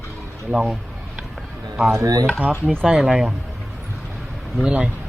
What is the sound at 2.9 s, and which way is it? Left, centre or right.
Speech, centre.